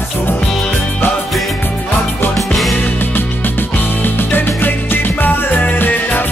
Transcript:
Solen var ved at gå ned. Den grinte meget af den.